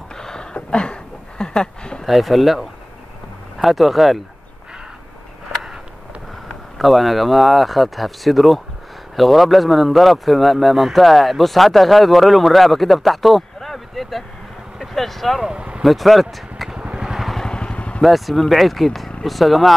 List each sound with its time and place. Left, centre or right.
0.1 s a sound: centre
2.0 s speech: centre
6.8 s speech: centre
15.4 s speech: right
15.8 s speech: centre
17.5 s vehicle: left
18.0 s speech: centre